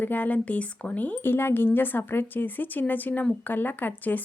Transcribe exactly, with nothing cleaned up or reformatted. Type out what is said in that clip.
కూరగాయలను తీసుకొని ఇలా గింజ సపరేట్ చేసి చిన్న చిన్న ముక్కల్లా కట్ చేసి.